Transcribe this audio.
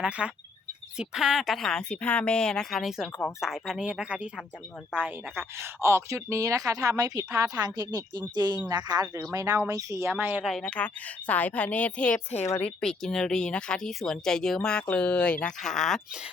นะคะ 15 กระถาง 15 แม่นะคะ ในส่วนของสายพระเนตรนะคะ ที่ทำจำนวนไปนะคะ ออกชุดนี้นะคะ ถ้าไม่ผิดพลาดทางเทคนิคจริง ๆนะคะ หรือไม่เน่าไม่เสียไม่อะไรนะคะ สายพระเนตรเทพเทวฤทธิ์ปีกกินรีนะคะ ที่สวนใจเยอะมากเลยนะคะ